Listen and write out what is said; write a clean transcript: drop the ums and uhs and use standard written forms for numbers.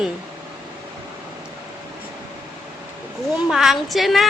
ঘুম ভাঙছে না।